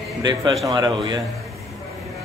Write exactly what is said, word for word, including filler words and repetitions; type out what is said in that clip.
Breakfast हमारा हो गया है।